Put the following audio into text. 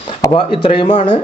അപ്പോൾ ഇത്രയുമാണ്.